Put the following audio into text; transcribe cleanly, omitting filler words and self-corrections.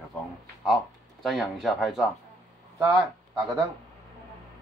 克风，好，瞻仰一下拍照，再来打个灯。